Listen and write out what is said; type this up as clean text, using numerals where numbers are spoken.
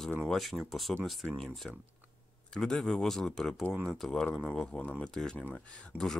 Звинувачені в пособництві німцям. Людей вивозили переповненими товарними вагонами тижнями. Дуже